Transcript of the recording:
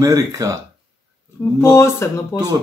Amerika. Posebno, posebno.